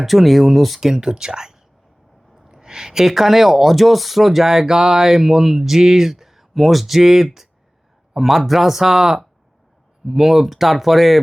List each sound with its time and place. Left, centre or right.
0.0 s speech: centre
0.8 s speech: centre
7.0 s speech: centre